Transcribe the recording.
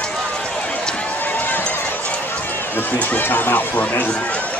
Official timeout for a measurement.